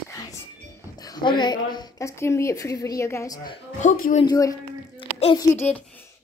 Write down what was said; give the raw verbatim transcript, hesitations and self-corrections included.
Guys. Alright, that's gonna be it for the video, guys. Hope you enjoyed. If you did,